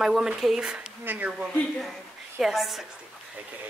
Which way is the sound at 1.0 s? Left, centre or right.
Right.